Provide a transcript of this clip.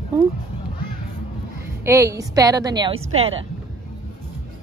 Ei, espera, Daniel, espera.